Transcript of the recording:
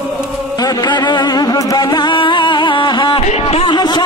Karbala.